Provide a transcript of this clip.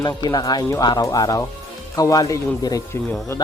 Ng kinakain nyo araw-araw, kawali yung diretsyo nyo. So,